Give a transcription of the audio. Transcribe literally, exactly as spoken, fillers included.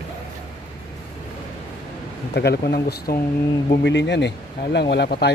Ang tagal ko nang gustong bumili niyan eh. Kaya lang wala pa tayo.